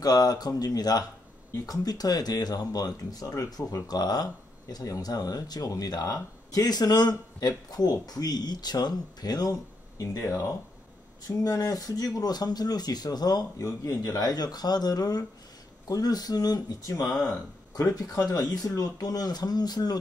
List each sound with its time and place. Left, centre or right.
0.0 s speech: left